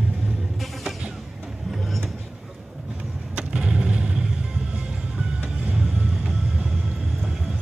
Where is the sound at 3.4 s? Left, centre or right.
Centre.